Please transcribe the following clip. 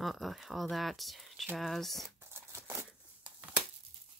All that jazz.